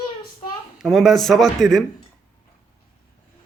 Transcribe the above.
İşte. Ama ben sabah dedim.